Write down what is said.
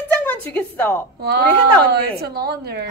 장만 주겠어. 우리 해나 언니. It's an honor.